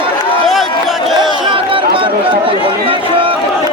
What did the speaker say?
আবারও সফল হলেন।